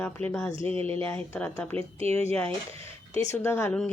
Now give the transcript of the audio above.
आपले भाजले गेलेले आहेत. तर आता आपले तीळ जे आहेत ते सुद्धा घालून.